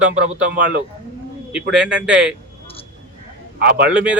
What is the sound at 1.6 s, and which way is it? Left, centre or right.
Speech, right.